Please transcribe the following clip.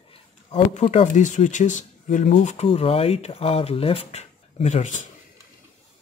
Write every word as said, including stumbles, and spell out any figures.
Output of these switches will move to right or left mirrors.